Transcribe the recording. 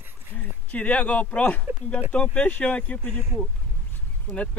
Tirei a GoPro, engatou um peixão aqui, eu pedi pro Neto.